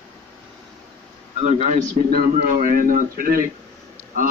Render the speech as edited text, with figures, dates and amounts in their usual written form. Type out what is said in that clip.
Hello guys, me Nomura, and today.